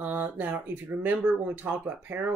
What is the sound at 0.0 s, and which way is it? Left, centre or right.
Speech, right.